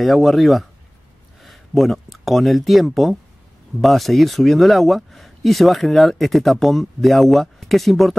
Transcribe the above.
Hay agua arriba. Bueno, con el tiempo va a seguir subiendo el agua y se va a generar este tapón de agua que es importante.